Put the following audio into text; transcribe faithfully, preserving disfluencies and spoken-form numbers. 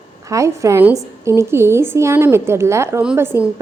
Hi friends, இன்றைக்கி ஈஸியான மெத்தடில் ரொம்ப சிம்பிள்.